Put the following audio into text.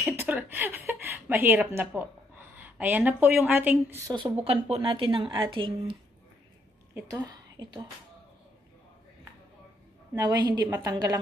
Ito, mahirap na po. Ayan na po yung ating, susubukan po natin ng ating, ito. Naway hindi matanggal ang